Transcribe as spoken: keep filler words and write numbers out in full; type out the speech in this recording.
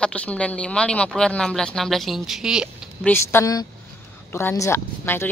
seratus sembilan puluh lima lima puluh R enam belas enam belas inci Bridgestone Turanza. Nah, itu.